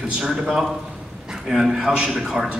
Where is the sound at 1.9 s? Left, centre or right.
Right.